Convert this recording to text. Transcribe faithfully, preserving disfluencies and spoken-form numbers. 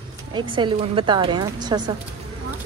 एक सैलून बता रहे हैं अच्छा सा।